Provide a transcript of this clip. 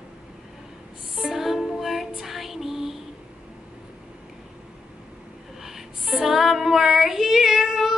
Some were tiny. Some were huge.